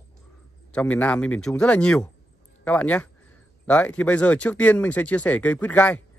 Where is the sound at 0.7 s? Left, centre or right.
Centre.